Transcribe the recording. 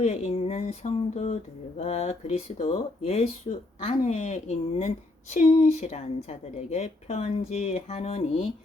있는 성도들과 그리스도 예수 안에 있는 신실한 자들에게 편지하노니.